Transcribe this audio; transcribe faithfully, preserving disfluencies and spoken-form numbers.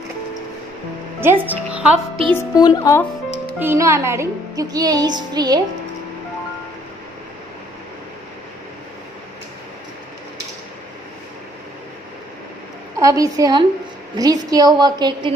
Just half teaspoon of Eno I am adding, क्योंकि ये yeast free है। अब इसे हम ग्रीस किया हुआ केक टिन।